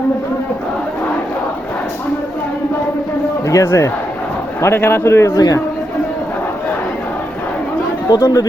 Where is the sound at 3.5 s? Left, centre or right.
Left.